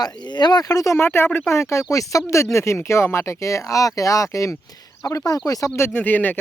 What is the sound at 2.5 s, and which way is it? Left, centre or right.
Speech, left.